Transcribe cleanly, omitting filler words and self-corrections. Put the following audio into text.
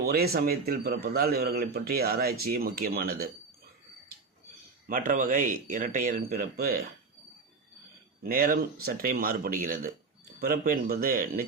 ஒரே சமயத்தில் பிறப்பதால் இவர்களை பற்றிய ஆராய்ச்சி முக்கியமானது. மற்ற வகை இரட்டையரின் பிறப்பு நேரம் சற்றே மாறுபடுகிறது. பிறப்பு என்பது.